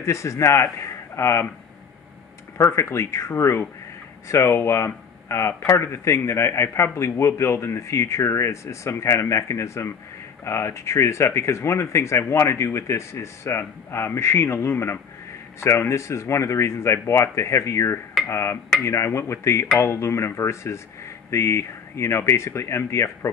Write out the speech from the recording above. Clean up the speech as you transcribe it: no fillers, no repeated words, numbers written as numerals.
This is not perfectly true. So part of the thing that I probably will build in the future is some kind of mechanism to true this up, because one of the things I want to do with this is machine aluminum. So, and this is one of the reasons I bought the heavier, I went with the all aluminum versus the, basically MDF.